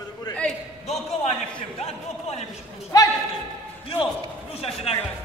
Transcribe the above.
Ej! Dookoła niech się, tak? Dookoła niech się rusza. Już! Rusza się nagraj.